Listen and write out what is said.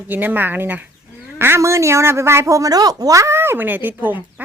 กินได้หมากนี่นะ มือเหนียวนะ ไปบายผมมาดู ว้าย มึงเนี่ยติดผม